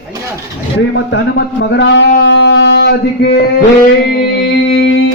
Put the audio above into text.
Srimad Hanumat மகராஜுக்கு.